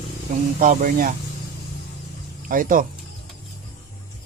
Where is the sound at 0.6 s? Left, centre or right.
Right.